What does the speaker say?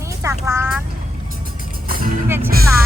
นี่จากร้าน ที่เป็นชื่อร้าน